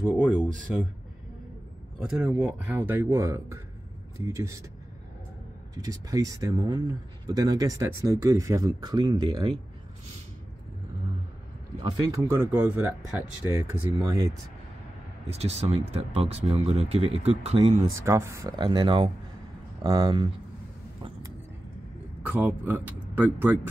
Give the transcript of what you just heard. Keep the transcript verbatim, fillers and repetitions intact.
Were oils, so I don't know what how they work. Do you just do you just paste them on? But then I guess that's no good if you haven't cleaned it, eh? Uh, I think I'm gonna go over that patch there because in my head it's just something that bugs me. I'm gonna give it a good clean and a scuff, and then I'll um, carb, uh, brake, brake.